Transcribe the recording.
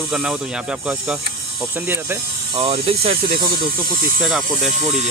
करना हो तो यहाँ पे आपका इसका ऑप्शन दिया जाता है। और इधर की साइड से देखोगे दोस्तों कुछ इस तरह का आपको डैशबोर्ड।